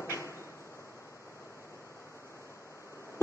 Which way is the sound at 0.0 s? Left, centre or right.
Left.